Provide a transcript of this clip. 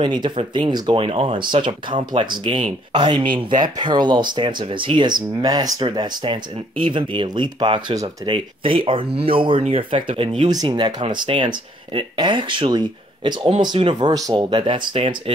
Many different things going on, such a complex game. I mean, that parallel stance of his, he has mastered that stance, and even the elite boxers of today, they are nowhere near effective in using that kind of stance. And actually, it's almost universal that that stance